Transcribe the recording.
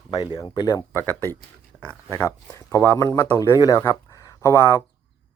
ใบเหลืองเป็นเรื่องปกติ นะครับ เพราะว่ามันต้องเหลืองอยู่แล้วครับ เพราะว่า